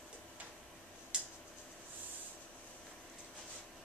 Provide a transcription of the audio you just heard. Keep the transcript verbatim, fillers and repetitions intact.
(no speech)